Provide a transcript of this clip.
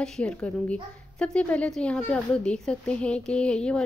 Share करूँगी। सबसे पहले तो यहाँ पे आप लोग देख सकते हैं कि ये वाला।